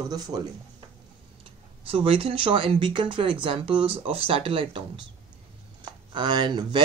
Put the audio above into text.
Of the following. So Wythenshawe and Becontree are examples of satellite towns. And